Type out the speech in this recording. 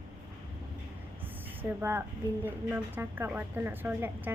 Sebab bila imam cakap waktu nak solat.